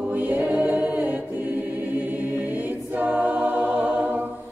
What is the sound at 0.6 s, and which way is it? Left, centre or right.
A capella, right.